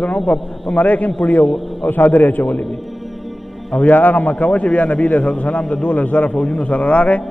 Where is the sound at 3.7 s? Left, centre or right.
Left.